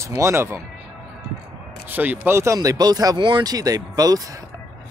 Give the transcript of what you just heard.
One of them. Show you both of them. They both have warranty. They both